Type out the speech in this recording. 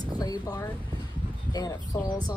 Clay bar, and it falls